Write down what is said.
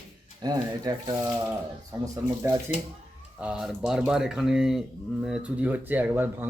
হ্যাঁ, এটা একটা সমস্যার মধ্যে আছি। আর বারবার এখানে চুরি হচ্ছে, একবার ভাঙ।